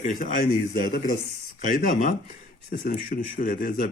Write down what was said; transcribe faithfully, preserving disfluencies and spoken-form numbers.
Arkadaşlar aynı hizada biraz kaydı ama isterseniz şunu şuraya da yazabilirsiniz.